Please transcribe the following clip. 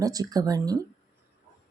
చిక్కబడి.